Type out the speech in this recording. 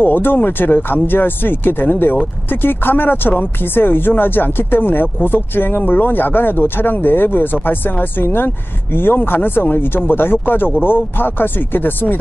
어두운 물체를 감지할 수 있게 되는데요. 특히 카메라처럼 빛에 의존하지 않기 때문에 고속주행은 물론 야간에도 차량 내부에서 발생할 수 있는 위험 가능성을 이전보다 효과적으로 파악할 수 있게 됐습니다.